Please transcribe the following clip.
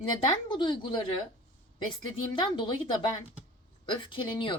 Neden bu duyguları beslediğimden dolayı da ben öfkeleniyorum?